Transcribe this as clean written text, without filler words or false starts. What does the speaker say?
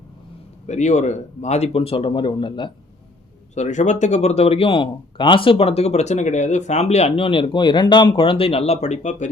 பெரிய ஒரு பாதிப்புன்னு சொல்கிற மாதிரி ஒன்றும் இல்லை. ஸோ ரிஷபத்துக்கு பொறுத்த வரைக்கும் காசு பணத்துக்கு பிரச்சனை கிடையாது. ஃபேமிலி அந்யோன்யம் இருக்கும். இரண்டாம் குழந்தை நல்லா படிப்பாக, பெரிய.